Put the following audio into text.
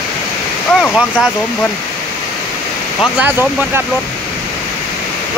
โอ้ ของสะสมเพิ่น ของสะสมเพิ่นครับ รถ